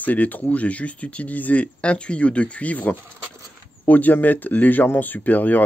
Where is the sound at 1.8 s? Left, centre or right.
Left.